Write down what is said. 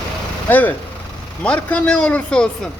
Evet. Marka ne olursa olsun.